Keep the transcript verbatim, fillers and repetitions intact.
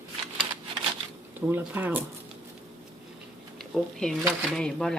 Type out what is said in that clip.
ถุงละพาว อบแห้งแล้วก็ได้บ่